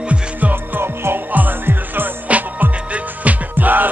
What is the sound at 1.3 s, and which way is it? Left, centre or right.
Music, right.